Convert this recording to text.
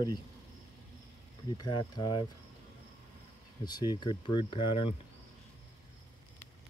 Pretty packed hive. You can see a good brood pattern.